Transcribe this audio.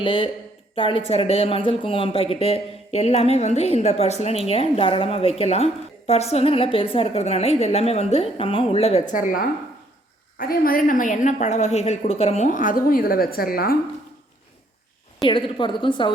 தாளிச்சரடு, மஞ்சள் குங்குமம் பாக்கெட்டு எல்லாமே வந்து இந்த பர்ஸில் நீங்கள் தாராளமாக வைக்கலாம். பர்ஸ் வந்து நல்லா பெருசாக இருக்கிறதுனால இது எல்லாமே வந்து நம்ம உள்ளே வச்சிடலாம். அதே மாதிரி நம்ம என்ன பழ வகைகள் கொடுக்குறோமோ அதுவும் இதில் வச்சிடலாம். எடுத்துகிட்டு போகிறதுக்கும்.